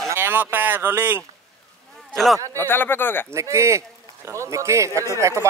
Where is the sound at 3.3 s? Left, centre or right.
Right.